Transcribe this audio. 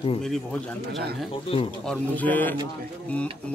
मेरी बहुत जान पहचान है और मुझे।